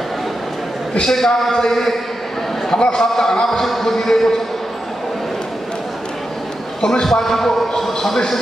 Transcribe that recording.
त्यसै कारण चाहिँ हाम्रा साथका अनावश्यक दुःख दिइरहेको छ। कम्युनिस्ट पार्टीको सदस्य।